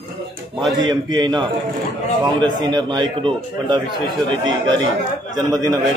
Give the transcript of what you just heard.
మాజీ ఎంపీ అయిన కాంగ్రెస్ సీనియర్ నాయకుడు కొండా విశ్వేశ్వరరెడ్డి గారి జన్మదిన వేడుక.